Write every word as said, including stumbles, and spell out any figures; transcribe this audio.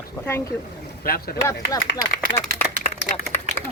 Thank you. Claps. Clap, clap, clap, clap.